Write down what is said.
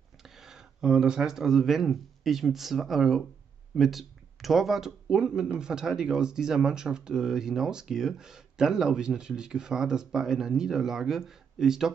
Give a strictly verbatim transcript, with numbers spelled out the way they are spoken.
Äh, das heißt also, wenn ich mit, zwei, äh, mit Torwart und mit einem Verteidiger aus dieser Mannschaft äh, hinausgehe, dann laufe ich natürlich Gefahr, dass bei einer Niederlage ich doppelt